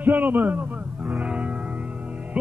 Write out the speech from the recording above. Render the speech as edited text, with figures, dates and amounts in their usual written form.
Gentlemen.